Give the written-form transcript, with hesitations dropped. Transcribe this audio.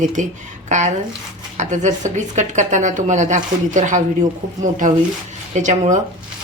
घेते, कारण आता जर सगळीच कट करताना तुम्हाला दाखवली तर हा व्हिडिओ खूप मोठा होईल, त्याच्यामुळं.